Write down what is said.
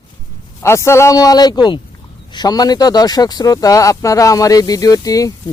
আসসালামু আলাইকুম সম্মানিত দর্শক শ্রোতা, আপনারা আমার এই ভিডিওটি